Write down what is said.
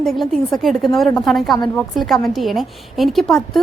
എന്തെങ്കിലും തിങ്സൊക്കെ എടുക്കുന്നവരുണ്ടെന്നാണെങ്കിൽ കമൻറ്റ് ബോക്സിൽ കമൻറ്റ് ചെയ്യണേ. എനിക്ക് 10